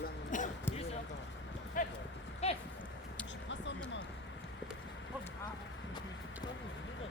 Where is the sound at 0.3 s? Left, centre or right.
Left.